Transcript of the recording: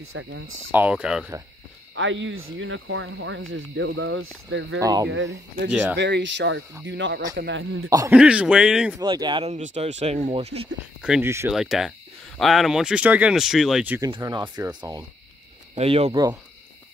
2 seconds. Oh, okay. I use unicorn horns as dildos. They're very good. They're just very sharp. Do not recommend. I'm just waiting for like Adam to start saying more cringy shit like that. Adam, once you start getting the streetlights, you can turn off your phone. Hey, yo, bro.